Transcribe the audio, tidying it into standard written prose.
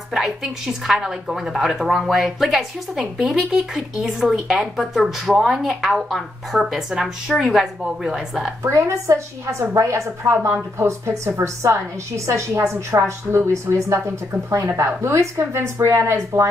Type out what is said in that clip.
But I think she's kind of like going about it the wrong way. Like, guys, here's the thing. Babygate could easily end, but they're drawing it out on purpose, and I'm sure you guys have all realized that. Brianna says she has a right as a proud mom to post pics of her son, and she says she hasn't trashed Louis, so he has nothing to complain about. Louis convinced Brianna is blind